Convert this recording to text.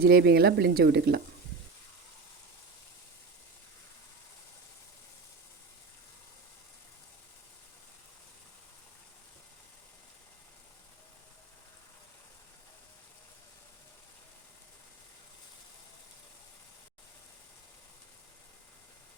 ஜிலேபிங்கெல்லாம் பிழிஞ்சு விட்டுக்கலாம்.